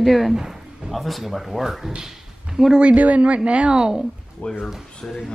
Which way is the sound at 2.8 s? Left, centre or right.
Right.